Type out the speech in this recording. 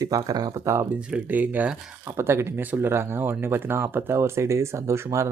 பார்க்குறாங்க அப்பத்தா அப்படின்னு சொல்லிட்டு இங்கே அப்பத்தா கிட்டேயுமே சொல்லுறாங்க. உடனே பார்த்தீங்கன்னா அப்பத்தா ஒரு சைடு சந்தோஷமாக.